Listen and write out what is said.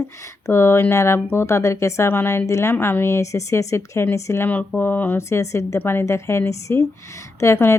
তো ইনার আব্বু তাদেরকে চা বানাই দিলাম। আমি এসে চিয়া সিড খেয়ে নিছিলাম, অল্প চিয়া সিড দিয়ে পানি দেখাই নিছি। তো এখন।